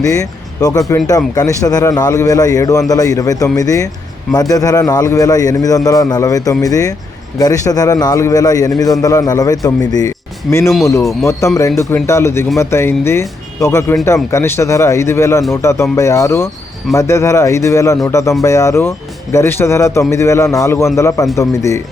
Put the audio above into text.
ఒక క్వింటం కనిష్ట ధర 4729, మధ్య ధర 4849, గరిష్ట ధర 4849. మినుములు మొత్తం 2 క్వింటాలు దిగుమతి అయింది. ఒక క్వింటం కనిష్ట ధర 5196, మధ్య ధర 5196, గరిష్ట ధర 9419.